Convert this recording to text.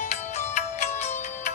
(no speech)